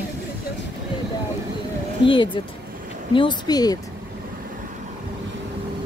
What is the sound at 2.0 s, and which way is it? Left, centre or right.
Speech, centre.